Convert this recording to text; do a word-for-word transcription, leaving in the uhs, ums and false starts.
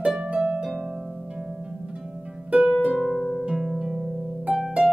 (no speech)